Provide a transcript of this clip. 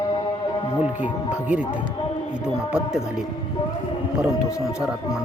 मुलगी भागीरथी ही दोन अपत्य झाली, परंतु संसारात.